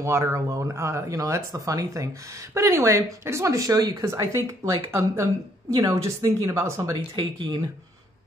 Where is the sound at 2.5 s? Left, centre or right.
Right.